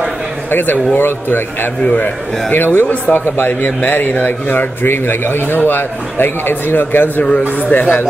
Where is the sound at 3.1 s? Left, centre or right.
Left.